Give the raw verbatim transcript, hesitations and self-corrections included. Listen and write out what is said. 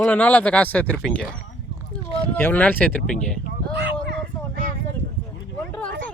எவ்வளோ நாள் அந்த காசு சேர்த்துருப்பீங்க? எவ்வளோ நாள் சேர்த்துருப்பீங்க? ஒரு வருஷம், ஒன்றரை வருஷம் இருக்கும் சார். ஒன்றரை வருஷம்.